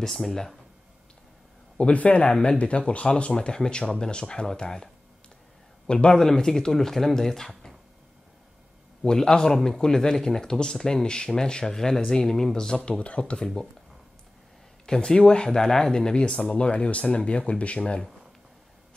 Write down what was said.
بسم الله، وبالفعل عمال بتاكل خالص وما تحمدش ربنا سبحانه وتعالى. والبعض لما تيجي تقول له الكلام ده يضحك. والأغرب من كل ذلك إنك تبص تلاقي إن الشمال شغالة زي اليمين بالظبط وبتحط في البق. كان في واحد على عهد النبي صلى الله عليه وسلم بياكل بشماله.